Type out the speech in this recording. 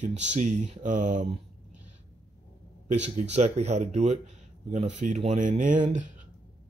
Can see basically exactly how to do it. We're going to feed one end in.